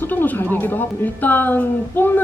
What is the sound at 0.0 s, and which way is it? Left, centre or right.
Speech, left.